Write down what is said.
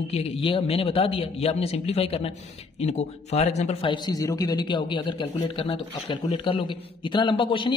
किया गया, ये मैंने बता दिया, ये आपने सिंप्लीफाई करना है इनको। For example 5C0 की वैल्यू क्या होगी, अगर कैलकुलेट करना है तो आप कैलकुलेट कर लोगे। इतना लंबा क्वेश्चन।